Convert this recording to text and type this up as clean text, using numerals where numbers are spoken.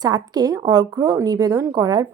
চাঁদকে অর্ঘ্য নিবেদন করার।